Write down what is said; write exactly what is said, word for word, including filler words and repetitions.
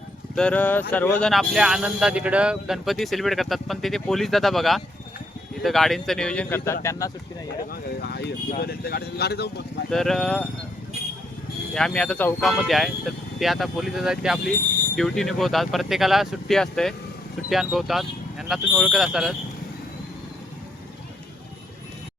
तर अ, सर्वजण आपल्या आनंदात इकडं गणपती सेलिब्रेट करतात, पण तिथे पोलीस दादा बघा इथं गाडींचं नियोजन करतात, त्यांना सुट्टी नाही आहे. तर अ, हे आम्ही आता चौकामध्ये आहे, तर ते आता पोलीस दादा आहेत, ते आपली ड्युटी निभवतात. प्रत्येकाला सुट्टी असते, सुट्टी अनुभवतात. यांना तुम्ही ओळखत असालच.